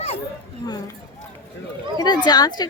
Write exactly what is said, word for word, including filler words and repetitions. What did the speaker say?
হুম, এটা জাস্ট।